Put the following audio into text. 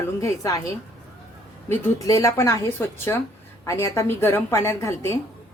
घालून घ्यायचा आहे. मी धुतलेला पण आहे स्वच्छ आणि आता मी गरम पाण्यात घालते.